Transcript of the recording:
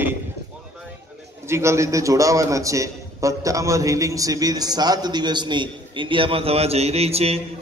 Online અને physical રીતે જોડાવાના છે. ભક્તામર હીલિંગ શિબિર 7 દિવસની ઇન્ડિયામાં થવા જઈ રહી છે.